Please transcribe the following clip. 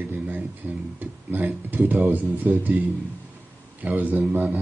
In 2013, I was in Manhattan.